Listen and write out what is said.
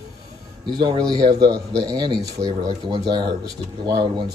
These don't really have the anise flavor like the ones I harvested, the wild ones.